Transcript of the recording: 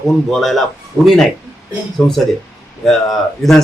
कोण बोलायला कोणी नाही संसदेत, विधान.